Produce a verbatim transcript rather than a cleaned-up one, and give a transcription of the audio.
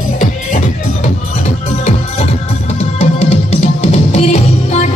(no speech)